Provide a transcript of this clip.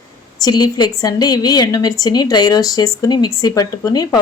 Chilli flakes అండి. ఇవి ఎండుమిర్చిని డ్రై రోస్ట్ చేసుకుని మిక్సీ పట్టుకుని.